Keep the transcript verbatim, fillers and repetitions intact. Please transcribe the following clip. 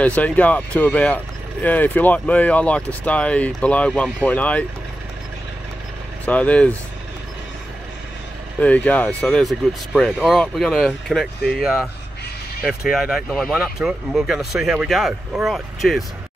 Yeah, so you can go up to about, yeah, if you're like me, I like to stay below one point eight. So there's, there you go. So there's a good spread. All right, we're gonna connect the uh, F T eight eight nine one up to it, and we're gonna see how we go. All right, cheers.